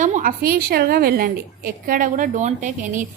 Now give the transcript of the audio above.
అఫీషియల్గా వెళ్ళండి, ఎక్కడ కూడా don't take any.